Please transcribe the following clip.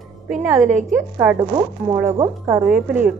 പിന്നെ അതിലേക്ക് കടുകും മുളകും കറിവേപ്പിലയും.